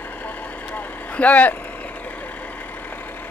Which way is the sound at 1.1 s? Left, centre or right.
Left.